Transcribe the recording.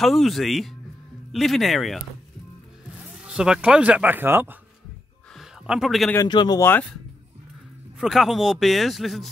Cozy living area. So if I close that back up, I'm probably going to go and join my wife for a couple more beers, listen to